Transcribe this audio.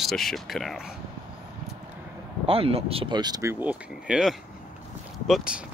Ship Canal. I'm not supposed to be walking here, but